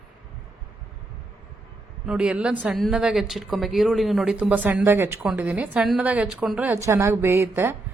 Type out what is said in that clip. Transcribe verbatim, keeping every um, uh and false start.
ನೋಡಿ, ಎಲ್ಲ ಸಣ್ಣದಾಗಿ ಹೆಚ್ಚಿಟ್ಕೊಬೇಕು. ಈರುಳ್ಳಿನೂ ನೋಡಿ, ತುಂಬ ಸಣ್ಣದಾಗಿ ಹೆಚ್ಕೊಂಡಿದ್ದೀನಿ. ಸಣ್ಣದಾಗಿ ಹೆಚ್ಕೊಂಡ್ರೆ ಅದು ಚೆನ್ನಾಗಿ ಬೇಯುತ್ತೆ.